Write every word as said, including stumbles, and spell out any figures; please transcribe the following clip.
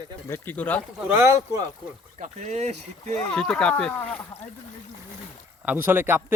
ভেটকি coral. Coral coral coral. কাপে শীতে। শীতে কাঁপে। আবু সালে কাঁপতে।